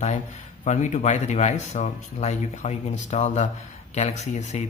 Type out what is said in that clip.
Time for me to buy the device. So like how you can install the Galaxy S8.